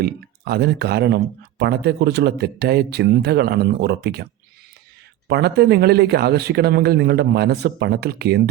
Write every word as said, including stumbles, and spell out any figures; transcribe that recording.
അതിന് കാരണം പണത്തെക്കുറിച്ചുള്ള തെറ്റായ ചിന്തകളാണെന്ന് ഉറപ്പിക്കാം. പണത്തെ നിങ്ങളിലേക്ക് ആകർഷിക്കണമെങ്കിൽ നിങ്ങളുടെ മനസ്സ് പണത്തിൽ കേന്ദ്രീ.